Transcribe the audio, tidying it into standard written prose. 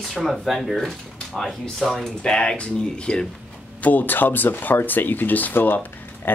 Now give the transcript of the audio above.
From a vendor. He was selling bags and he had full tubs of parts that you could just fill up.